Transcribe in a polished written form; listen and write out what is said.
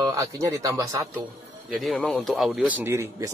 Akinya ditambah satu. Jadi memang untuk audio sendiri. Biasanya.